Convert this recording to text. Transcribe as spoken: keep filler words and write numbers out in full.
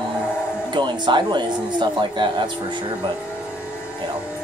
Going sideways and stuff like that, that's for sure, but, you know.